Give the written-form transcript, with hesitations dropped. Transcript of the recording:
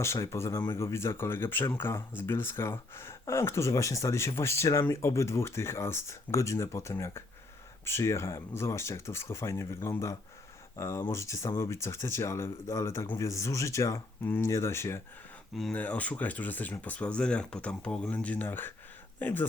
I pozdrawiam mojego widza, kolegę Przemka z Bielska, którzy właśnie stali się właścicielami obydwu tych ast godzinę po tym, jak przyjechałem. Zobaczcie, jak to wszystko fajnie wygląda. Możecie tam robić, co chcecie, ale tak mówię, z użycia nie da się oszukać. Tu już jesteśmy po sprawdzeniach, po oględzinach. No i w